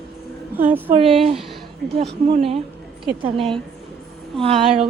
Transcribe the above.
তারপরে দেখমুনে কিতা নেই। আর।